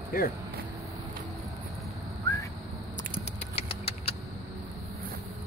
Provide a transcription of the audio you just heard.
Here.